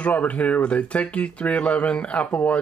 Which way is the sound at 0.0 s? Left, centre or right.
Left.